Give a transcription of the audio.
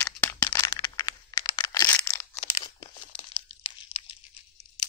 (no speech)